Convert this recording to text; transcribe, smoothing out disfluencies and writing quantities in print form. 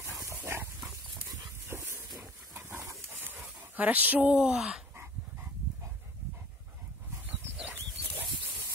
Хорошо.